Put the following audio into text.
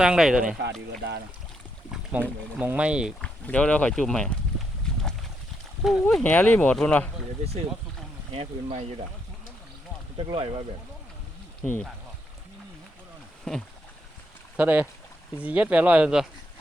สั่งได้ตัวนี้ ขาดอีกระดานะ มองไม่อีก เดี๋ยวข่อยจุ่มให้ โอ้ยแหรีโมทพุ่นวะ เดี๋ยวไปซื้อแหพื้นใหม่อยู่ดอก จักร้อยว่าแบบ นี่ เท่าไหร่สิ700-800พุ่นตัว